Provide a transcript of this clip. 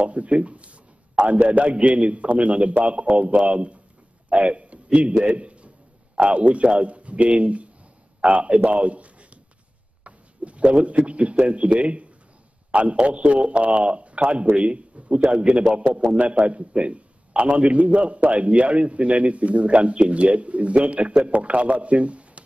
Positive, and that gain is coming on the back of PZ, which has gained about 6% today, and also Cadbury, which has gained about 4.95%. And on the loser side, we aren't seeing any significant change yet, except for Caverton,